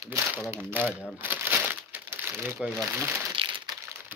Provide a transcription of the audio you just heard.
ये थोड़ा गंदा है यार, ये कोई बात नहीं।